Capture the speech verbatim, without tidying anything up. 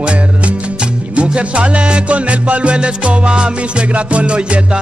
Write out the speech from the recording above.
Mujer. Mi mujer sale con el palo de la escoba, mi suegra con la olleta.